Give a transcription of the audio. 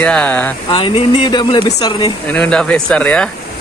Ya. Ah, ini udah mulai besar nih. Ini udah besar ya.